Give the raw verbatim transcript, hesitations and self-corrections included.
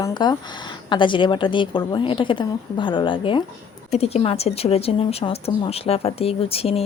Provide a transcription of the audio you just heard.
লঙ্কা, আদা জিরে বাটা দিয়ে করবো। এটা খেতে আমার খুব ভালো লাগে। এদিকে মাছের ঝোলের জন্য আমি সমস্ত মশলাপাতি গুছিয়ে নিয়ে।